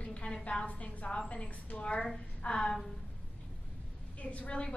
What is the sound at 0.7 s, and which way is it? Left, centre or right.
A woman's voice, left.